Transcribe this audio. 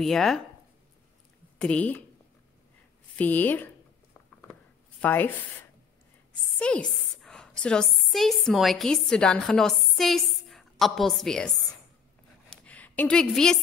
2, 3, 4, 5, 6. So daar's 6 maatjies, so dan gaan daar 6 appels wees. En toe ek weer